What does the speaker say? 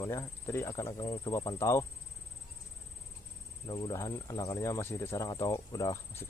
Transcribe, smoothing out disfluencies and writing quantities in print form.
Ya. Jadi akan coba pantau. Mudah-mudahan anakannya masih di sarang atau udah masih.